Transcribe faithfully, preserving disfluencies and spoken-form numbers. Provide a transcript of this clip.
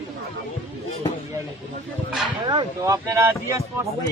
তো আপনারা জিয়া স্পোর্টস।